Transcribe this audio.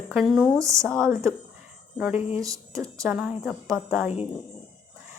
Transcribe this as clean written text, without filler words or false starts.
ಕಣ್ಣು ಸಾಲದು ನೋಡಿ, ಎಷ್ಟು ಚೆನ್ನಾಗಿದಪ್ಪ ತಾಯಿ.